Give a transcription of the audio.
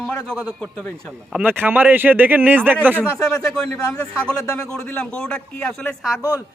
নাম্বারে যোগাযোগ করতে হবে ইনশাল্লাহ। আপনার খামারে এসে দেখে নিজ দেখতে যাচাই বাছাই করে নেবে। আমি যে ছাগলের দামে গরু দিলাম, গরুটা কি আসলে ছাগল?